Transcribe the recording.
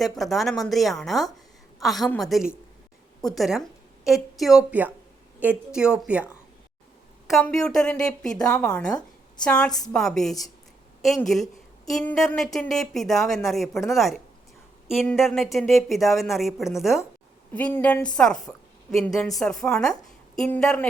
പ്രധാനമന്ത്രിയാണ് അഹമ്മദ് അലി. ഉത്തരം Ethiopia. Ethiopia. കമ്പ്യൂട്ടറിന്റെ പിതാവാണ് ചാൾസ് ബാബേജ്. എങ്കിൽ ഇന്റർനെറ്റിന്റെ പിതാവ് എന്നറിയപ്പെടുന്നത് ആര്? ഇന്റർനെറ്റിന്റെ പിതാവ് എന്നറിയപ്പെടുന്നത് വിന്റൺ സർഫ്. വിന്റൺ സർഫാണ്.